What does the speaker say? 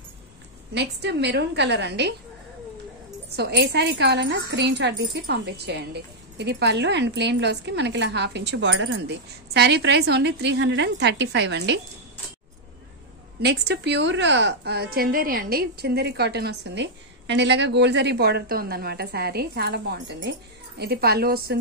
Next maroon colour అండి. So ఏ శారీ కావాలన్నా screen shot తీసి పంపించేయండి. ఇది పళ్ళు and plain blouse కి మనకి ఇలా half inch border ఉంది. శారీ ప్రైస్ ఓన్లీ 335 అండి. నెక్స్ట్ ప్యూర్ చందేరి అండి. చందేరి కాటన్ వస్తుంది అండ్ ఇలాగా గోల్డ్ జరీ బార్డర్ తో ఉందన్నమాట శారీ. చాలా బాగుంటుంది. ఇది పళ్ళు వస్తుంది.